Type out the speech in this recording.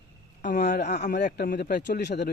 আমার একটার মধ্যে প্রায় 40,000।